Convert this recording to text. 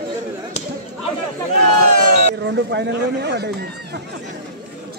రెండు ఫైనల్లోనే పడ్డాయి.